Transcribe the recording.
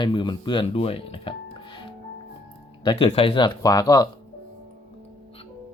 ให้มือมันเปื้อนด้วยนะครับ แต่เกิดใครถนัดขวาก็